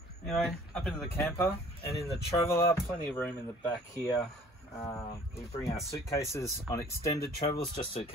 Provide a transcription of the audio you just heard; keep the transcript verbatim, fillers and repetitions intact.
Anyway, up into the camper and in the Traveller, plenty of room in the back here. Uh, we bring our suitcases on extended travels just to